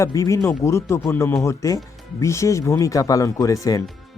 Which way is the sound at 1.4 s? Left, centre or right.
Left.